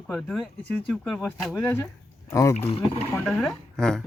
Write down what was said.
তুমি শুধু চুপ করে বসে থাকবে, বুঝেছো? আমার তুমি শুধু ফোনটা ধরে। হ্যাঁ।